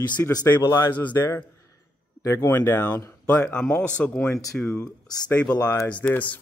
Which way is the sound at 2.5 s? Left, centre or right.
Left.